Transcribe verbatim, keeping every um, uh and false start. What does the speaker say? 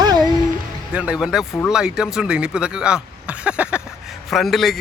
ഇതുണ്ട്, ഇവന്റെ full items ഉണ്ട്. ഇനിയിപ്പോൾ ഇതൊക്കെ ആ ഫ്രണ്ടിലേക്ക്.